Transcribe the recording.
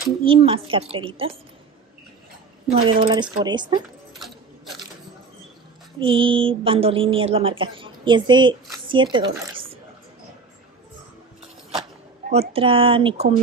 Y más carteritas. $9 por esta. Y Bandolini es la marca. Y es de $7. Otra Nico.